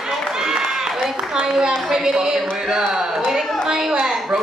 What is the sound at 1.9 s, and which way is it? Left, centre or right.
A woman's voice, centre.